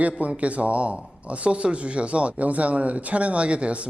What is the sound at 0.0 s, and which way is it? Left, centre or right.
Speech, right.